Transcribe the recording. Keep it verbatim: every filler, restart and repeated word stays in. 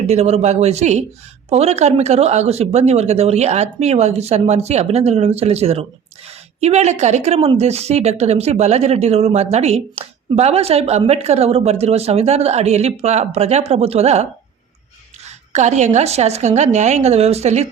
ರೆಡ್ಡಿರವರು ಭಾಗವಹಿಸಿ ಪೌರ ಕಾರ್ಮಿಕರು ಹಾಗೂ ಸಿಬ್ಬಂದಿ ವರ್ಗದವರಿಗೆ ಆತ್ಮೀಯವಾಗಿ ಸನ್ಮಾನಿಸಿ ಅಭಿನಂದನೆಗಳನ್ನು ಸಲ್ಲಿಸಿದರು. ಈ ವೇಳೆ ಕಾರ್ಯಕ್ರಮವನ್ನು ಉದ್ದೇಶಿಸಿ doctor M C ಬಾಲಾಜಿರೆಡ್ಡಿರವರು ಮಾತನಾಡಿ, ಬಾಬಾ ಸಾಹೇಬ್ ಅಂಬೇಡ್ಕರ್ ಅವರು ಬರೆದಿರುವ ಸಂವಿಧಾನದ ಅಡಿಯಲ್ಲಿ ಪ್ರ ಪ್ರಜಾಪ್ರಭುತ್ವದ ಕಾರ್ಯಾಂಗ, ಶಾಸಕಾಂಗ, ನ್ಯಾಯಾಂಗದ ವ್ಯವಸ್ಥೆಯಲ್ಲಿ.